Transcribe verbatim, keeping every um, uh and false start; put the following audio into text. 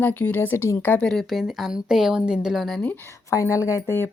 నా క్యూరియాసిటీ ఇంకా పెరిగిపోయింది, అంత ఏముంది ఇందులోనని. ఫైనల్గా అయితే.